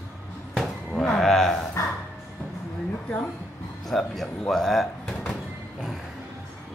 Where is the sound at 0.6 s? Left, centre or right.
Centre.